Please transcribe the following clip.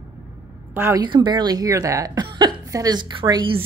Wow, you can barely hear that. That is crazy.